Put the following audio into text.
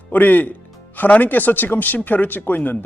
우리 하나님께서 지금 쉼표를 찍고 있는데.